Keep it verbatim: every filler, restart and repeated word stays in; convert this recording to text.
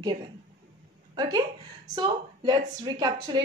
Given. Okay, so let's recapitulate.